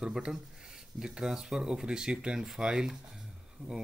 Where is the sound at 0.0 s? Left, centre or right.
Centre.